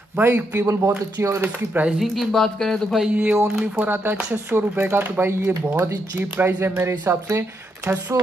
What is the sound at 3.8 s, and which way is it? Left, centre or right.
Speech, right.